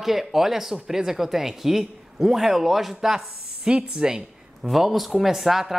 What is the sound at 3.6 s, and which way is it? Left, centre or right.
Speech, right.